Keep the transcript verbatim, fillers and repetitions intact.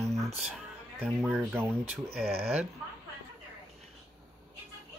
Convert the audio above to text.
then we're going to add.